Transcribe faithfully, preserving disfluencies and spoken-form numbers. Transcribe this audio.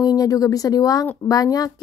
Wanginya juga bisa diwang banyak.